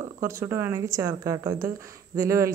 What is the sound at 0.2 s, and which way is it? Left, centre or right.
Speech, centre.